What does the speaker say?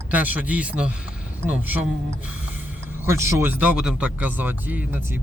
Те, що дійсно, ну, що хоч щось, да, будемо так казати, і на цій.